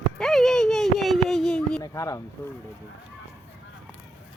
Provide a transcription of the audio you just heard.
এই এই এই এই এই এই। খারাপ ছবি।